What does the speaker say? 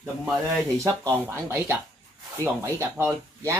Đùm MD thì shop còn khoảng 7 cặp, chỉ còn 7 cặp thôi. Giá.